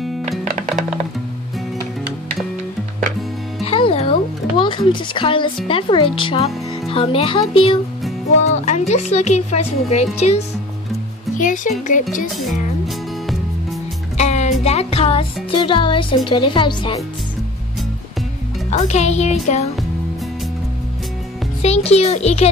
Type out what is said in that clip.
Hello, welcome to Scarlett's Beverage Shop. How may I help you? Well, I'm just looking for some grape juice. Here's your grape juice, ma'am. And that costs $2.25. Okay, here you go. Thank you. You can